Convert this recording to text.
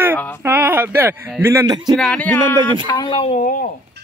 Be, minanda, Chinani minanda thang lao.